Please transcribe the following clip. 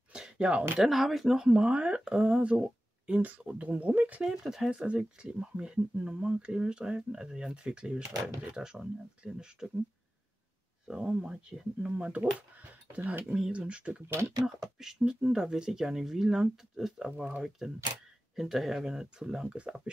Ja, und dann habe ich nochmal so eins drumherum geklebt. Das heißt also, ich mache mir hinten nochmal einen Klebestreifen. Also ganz viel Klebestreifen, seht ihr schon, ganz kleine Stücken. So, mache ich hier hinten nochmal drauf. Dann habe ich mir hier so ein Stück Band noch abgeschnitten. Da weiß ich ja nicht, wie lang das ist, aber habe ich dann hinterher, wenn es zu lang ist, abgeschnitten.